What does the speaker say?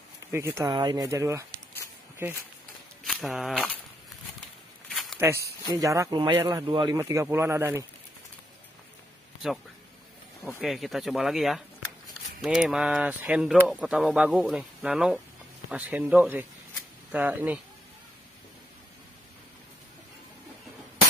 Tapi kita ini aja dulu lah. Oke, kita tes. Ini jarak lumayan lah, 25-30-an ada nih. Sok. Oke, kita coba lagi ya. Nih Mas Hendro Kota Mobagu nih, Nano Mas Hendro sih. Kita ini.